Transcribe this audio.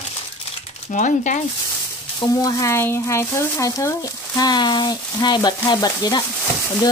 Mỗi một cái cô mua hai thứ, hai bịch vậy đó. Rồi đưa.